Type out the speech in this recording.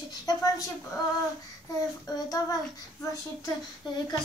Ja powiem ci o towar właśnie te.